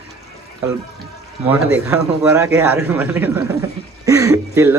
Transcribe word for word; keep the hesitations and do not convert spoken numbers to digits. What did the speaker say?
મોઢા દેખાડવું પરા કે હારું મને છેલ્લો.